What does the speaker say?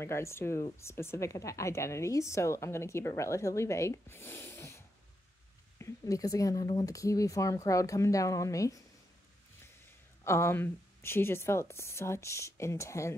Regards to specific identities, so I'm going to keep it relatively vague. Because again, I don't want the Kiwi Farm crowd coming down on me. She just felt such intense.